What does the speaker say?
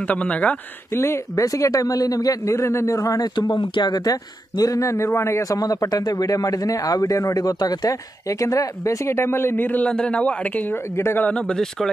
ಅಂತ ಬಂದಾಗ ಇಲ್ಲಿ ಬೇಸಿಗೆ ಟೈಮಲ್ಲಿ ನಿಮಗೆ ನೀರಿನ ನಿರ್ವಹಣೆ ತುಂಬ ಮುಖ್ಯ ಆಗುತ್ತೆ. ನೀರಿನ ನಿರ್ವಹಣೆಗೆ ಸಂಬಂಧಪಟ್ಟಂತೆ ವಿಡಿಯೋ ಮಾಡಿದ್ದೀನಿ, ಆ ವಿಡಿಯೋ ನೋಡಿ ಗೊತ್ತಾಗುತ್ತೆ. ಏಕೆಂದರೆ ಬೇಸಿಗೆ ಟೈಮಲ್ಲಿ ನೀರಿಲ್ಲ ಅಂದರೆ ನಾವು ಅಡಿಕೆ ಗಿಡಗಳನ್ನು ಬದುಕಿಸ್ಕೊಳ್ಳೋಕೆ.